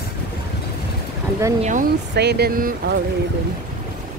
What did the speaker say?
Andun yung 7-Eleven.